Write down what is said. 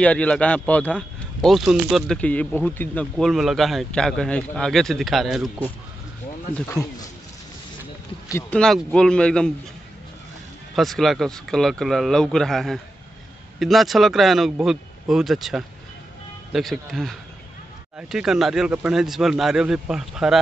यार ये लगा है पौधा बहुत सुंदर, देखिए ये बहुत ही इतना गोल में लगा है, क्या कहें, आगे से दिखा रहे हैं, रुको देखो कितना गोल में एकदम first class colour colour लग रहा है, इतना अच्छा लग रहा है ना, बहुत बहुत अच्छा। देख सकते हैं IT का नारियल का पेड़ है जिस पर नारियल भी फरा।